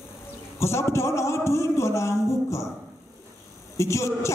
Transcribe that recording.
Kwa sababu utaona watu wengi wanaanguka ikionyesha.